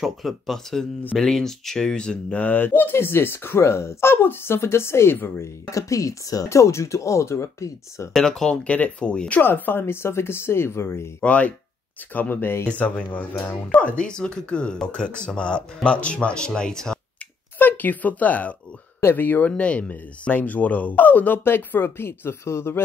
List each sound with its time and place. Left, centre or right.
0.0 s speech: centre
2.3 s speech: left
5.4 s speech: left
8.1 s speech: centre
9.4 s speech: left
11.1 s speech: left
12.1 s speech: left
12.6 s speech: left; by 17.0 s centre
17.6 s speech: left
19.5 s speech: left
21.5 s speech: left